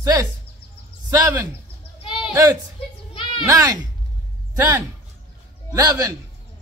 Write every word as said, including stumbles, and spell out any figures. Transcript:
Six, seven, eight, nine, ten, eleven.